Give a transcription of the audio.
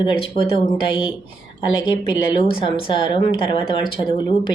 గడిచిపోతూ ఉంటాయి. అలాగే పిల్లలు, సంసారం, తర్వాత వాళ్ళ చదువులు.